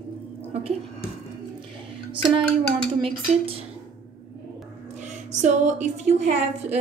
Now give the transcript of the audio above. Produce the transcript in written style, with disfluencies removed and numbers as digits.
Okay, so now you want to mix it. So if you have